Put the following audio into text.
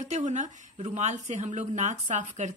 हो ना, रुमाल से हम लोग नाक साफ करते।